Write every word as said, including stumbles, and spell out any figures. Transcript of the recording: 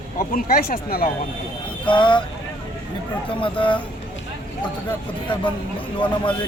आपण काय शासनाला आव्हान केलं? आता मी प्रथम आता पत्रकार पत्रकार बांध- बांधवांना माझे.